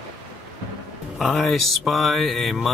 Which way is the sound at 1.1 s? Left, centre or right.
Centre.